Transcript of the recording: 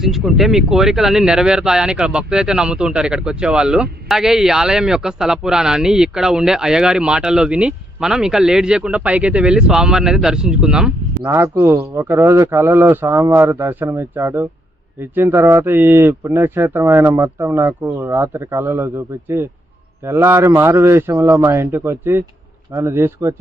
దర్శించుకుంటే మీ కోరికలన్నీ నెరవేరుతాయని ఇక్కడ భక్తులు అయితే నమ్ముతూ ఉంటారు ఇక్కడికి వచ్చే వాళ్ళు. అలాగే ఈ ఆలయం యొక్క స్థల పురాణాన్ని ఇక్కడ ఉండే అయ్యగారి మాటల్లో విని మనం ఇంకా లేట్ చేయకుండా పైకైతే వెళ్ళి స్వామివారిని అయితే దర్శించుకుందాం. నాకు ఒకరోజు కలలో స్వామివారు దర్శనమిచ్చాడు. ఇచ్చిన తర్వాత ఈ పుణ్యక్షేత్రమైన మొత్తం నాకు రాత్రి కలలో చూపించి తెల్లారి మారువేషంలో మా ఇంటికి వచ్చి నన్ను తీసుకొచ్చి.